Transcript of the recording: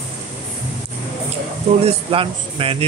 So this lunch menu.